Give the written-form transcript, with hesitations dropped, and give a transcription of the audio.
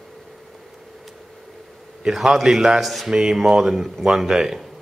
It hardly lasts me more than one day.